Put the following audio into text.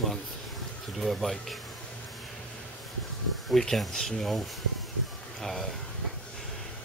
Month to do a bike. Weekends.